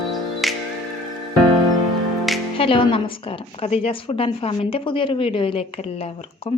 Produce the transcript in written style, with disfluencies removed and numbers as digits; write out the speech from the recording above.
Hello, നമസ്കാരം. Khadija's food and ഫാമിന്റെ പുതിയൊരു വീഡിയോയിലേക്ക് എല്ലാവർക്കും